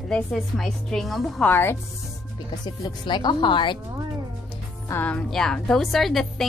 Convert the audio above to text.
This is my string of hearts because it looks like a heart. Yeah, those are the things.